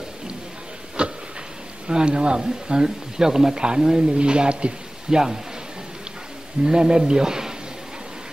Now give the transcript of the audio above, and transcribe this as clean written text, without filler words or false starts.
ว่าเที่ยวกรรมฐานไม่มียาติดย่าง แม่เม็ดเดียว